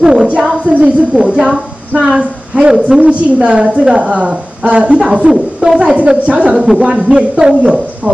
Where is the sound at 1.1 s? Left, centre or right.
Right.